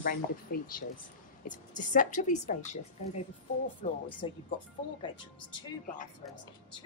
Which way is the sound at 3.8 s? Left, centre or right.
Centre.